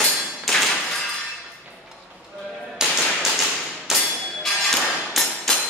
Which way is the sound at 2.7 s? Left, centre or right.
Centre.